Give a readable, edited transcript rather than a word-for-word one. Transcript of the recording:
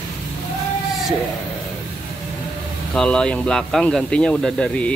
Kalau yang belakang gantinya udah dari